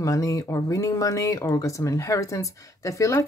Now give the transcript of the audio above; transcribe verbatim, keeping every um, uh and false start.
Money or winning money or got some inheritance. They feel like